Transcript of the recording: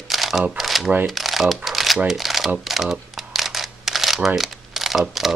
Up, right, up, right, up, up, right, up, up.